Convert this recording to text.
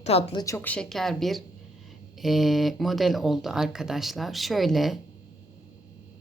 Tatlı, çok şeker bir model oldu arkadaşlar. Şöyle.